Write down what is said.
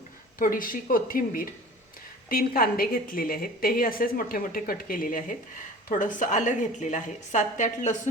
थोडीशी कोथिंबीर, 3 कांदे घेतलेले आहेत, तेही असेच मोठे मोठे कट केलेले आहेत. थोडंसं आलं घेतलेलं आहे, 7 ते 8 लसूण.